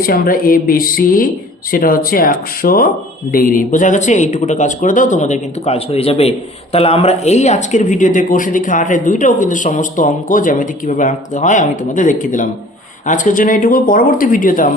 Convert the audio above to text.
আমরা ABC, সেটা হচ্ছে 100 ডিগ্রি। বোঝা গেছে? এইটুকুটা কাজ করে দাও, তোমাদের কিন্তু কাজ হয়ে যাবে। তাহলে আমরা এই আজকের ভিডিওতে কষে দেখি 8-এ 2টাও কিন্তু সমস্ত অঙ্ক জ্যামিতি কীভাবে আঁকতে হয় আমি তোমাদের দেখিয়ে দিলাম। আজকের জন্য এইটুকু। পরবর্তী ভিডিওতে।